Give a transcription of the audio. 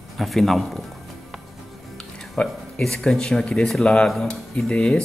Afinar um pouco. Esse cantinho aqui desse lado e desse.